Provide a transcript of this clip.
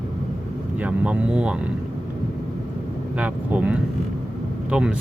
ยำมะม่วง ลาบขม ต้ม